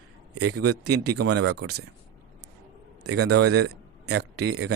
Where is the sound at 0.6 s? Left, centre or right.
Right.